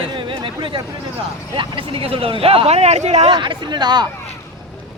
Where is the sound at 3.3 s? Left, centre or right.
Right.